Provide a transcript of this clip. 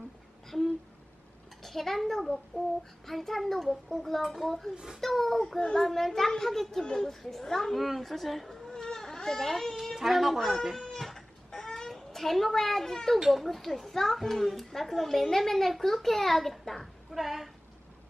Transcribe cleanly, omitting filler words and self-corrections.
계란도 먹고 반찬도 먹고 그러고 또 그러면 짜파게티 먹을 수 있어? 응, 그지. 그래? 잘 먹어야 돼. 잘 먹어야지 또 먹을 수 있어? 응. 나 그럼 맨날 맨날 그렇게 해야겠다. 그래.